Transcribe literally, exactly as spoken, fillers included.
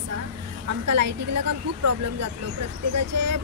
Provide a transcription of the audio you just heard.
आसा. आमकां लायटीक लागून खूब प्रॉब्लम जातलो प्रत्येकाचे.